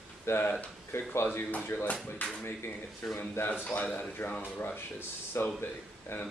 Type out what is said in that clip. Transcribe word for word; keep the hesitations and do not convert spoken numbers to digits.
that could cause you to lose your life, but you're making it through, and that's why that adrenaline rush is so big. And